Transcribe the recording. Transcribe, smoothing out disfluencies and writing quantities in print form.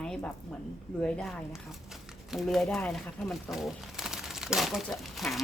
แบบเหมือนเลื้อยได้นะครับ มันเลื้อยได้นะคะ ถ้ามันโต เราก็จะหา